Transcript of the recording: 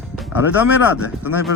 Ale damy radę, to najważniejsze.